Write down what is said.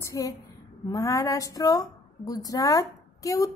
છે? મહારાષ્ટ્ર, ગુજરાત કે